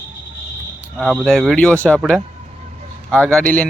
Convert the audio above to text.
આ બધા વિડીયો છે આપણે આ ગાડી લઈને.